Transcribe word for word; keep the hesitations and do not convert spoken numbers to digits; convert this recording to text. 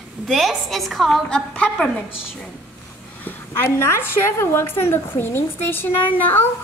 This is called a peppermint shrimp. I'm not sure if it works in the cleaning station or no.